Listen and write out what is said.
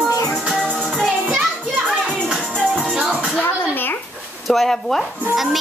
Do you have a mirror? Do I have what? A